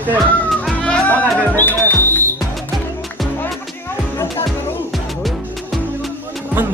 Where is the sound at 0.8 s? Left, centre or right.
Centre.